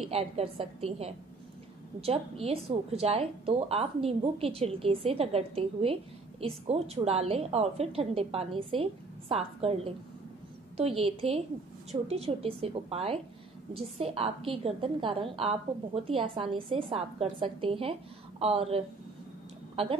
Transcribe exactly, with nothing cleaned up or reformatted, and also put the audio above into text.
Add कर सकती हैं। जब ये सूख जाए तो आप नींबू के छिलके से रगड़ते हुए इसको छुड़ा लें और फिर ठंडे पानी से साफ़ कर लें। तो ये थे छोटे छोटे से उपाय जिससे आपकी गर्दन का रंग आप बहुत ही आसानी से साफ़ कर सकते हैं। और अगर।